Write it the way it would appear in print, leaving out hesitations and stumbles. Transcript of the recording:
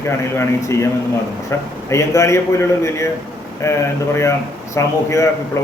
ആണെങ്കിലും വേണമെങ്കിൽ ചെയ്യാമെന്ന് മാത്രം. പക്ഷേ അയ്യങ്കാളിയെ പോലെയുള്ള വലിയ എന്താ പറയുക സാമൂഹിക വിപ്ലവ.